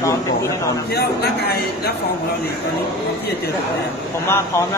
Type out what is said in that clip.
ซ้อมเต็มที่แน่นอนครับ ที่ร่างกายและฟอร์มของเราเนี่ยตอนนี้พร้อมที่จะเจอศึกหรือยัง ผมว่าพร้อมแล้ว